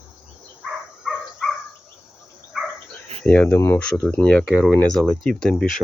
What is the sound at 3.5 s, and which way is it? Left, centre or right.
Speech, left.